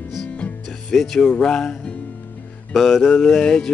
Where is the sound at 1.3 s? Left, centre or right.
Centre.